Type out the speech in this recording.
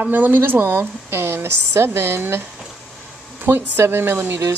Millimeters long and 7.7 millimeters.